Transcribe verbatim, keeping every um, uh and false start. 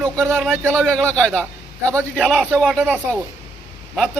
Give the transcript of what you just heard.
नोकरदार नाही त्याला वेगळा कायदा. कदाचित ह्याला असं वाटत असावं, मात्र.